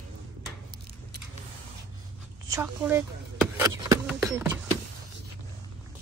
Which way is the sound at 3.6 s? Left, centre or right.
Centre.